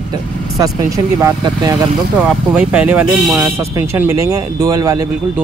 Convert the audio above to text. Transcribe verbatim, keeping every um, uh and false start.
Suspension की बात करते हैं अगर हम लोग तो आपको वही पहले वाले सस्पेंशन मिलेंगे, डुअल वाले बिल्कुल।